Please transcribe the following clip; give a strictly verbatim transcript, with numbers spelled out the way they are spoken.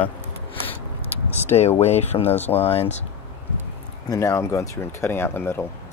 Stay away from those lines. And now I'm going through and cutting out the middle.